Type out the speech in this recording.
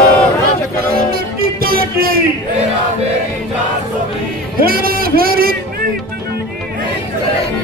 रद्द करो। कीता की? हेरा फेरी 420। हेरा फेरी नहीं चलेगी।